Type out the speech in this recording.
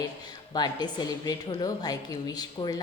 Birthday celebrate হলো, ভাইকে wish করলাম।